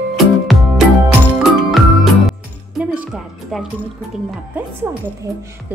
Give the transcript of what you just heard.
नमस्कार, the ultimate cooking में आपका स्वागत है। तो